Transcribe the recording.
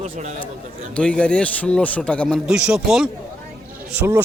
দুই গাড়ি 1600 টাকা, মানে 200 ফল 1600।